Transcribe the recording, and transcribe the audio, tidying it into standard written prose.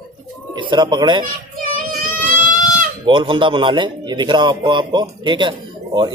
इस तरह पकड़ें, गोल फंदा बना लें, ये दिख रहा है आपको, ठीक है। और।